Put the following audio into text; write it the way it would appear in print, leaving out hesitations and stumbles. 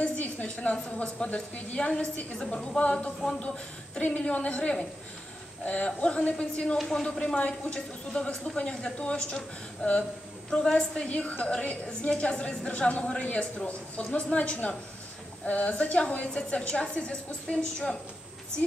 Не здійснюють фінансово-господарської діяльності і заборгувала до фонду 3 мільйони гривень. Органи пенсійного фонду приймають участь у судових слуханнях для того, щоб провести їх зняття з державного реєстру. Однозначно затягується це в часі в зв'язку з тим, що ці